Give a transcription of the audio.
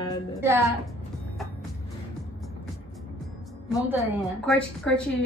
Já. Montanha. Corte.